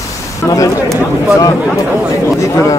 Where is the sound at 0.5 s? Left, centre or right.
Left.